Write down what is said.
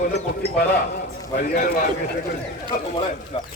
ഒന്ന് പൊക്കി പറ. വഴിയാട് വാക്കേഷനെ കുറിച്ച് നമ്മളെ.